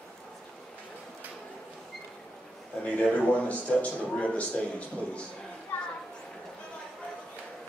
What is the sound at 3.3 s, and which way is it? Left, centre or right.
A man's voice, left.